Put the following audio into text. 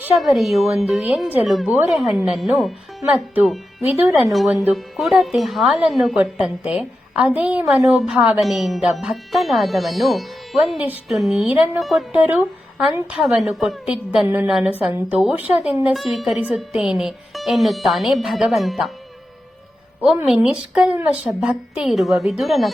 ಶಬರಿಯು ಒಂದು ಎಂಜಲು ಬೋರೆ ಹಣ್ಣನ್ನು ಮತ್ತು ವಿದುರನು ಒಂದು ಕುಡತೆ ಹಾಲನ್ನು ಕೊಟ್ಟಂತೆ, ಅದೇ ಮನೋಭಾವನೆಯಿಂದ ಭಕ್ತನಾದವನು ಒಂದಿಷ್ಟು ನೀರನ್ನು ಕೊಟ್ಟರೂ ಅಂಥವನು ಕೊಟ್ಟಿದ್ದನ್ನು ನಾನು ಸಂತೋಷದಿಂದ ಸ್ವೀಕರಿಸುತ್ತೇನೆ ಎನ್ನುತ್ತಾನೆ ಭಗವಂತ. ಒಮ್ಮೆ ನಿಷ್ಕಲ್ಮಶ ಭಕ್ತಿ ಇರುವ ವಿದುರನ.